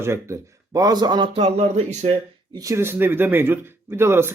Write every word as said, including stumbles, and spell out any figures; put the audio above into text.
Olacaktır. Bazı anahtarlarda ise içerisinde vida mevcut. Vidalara.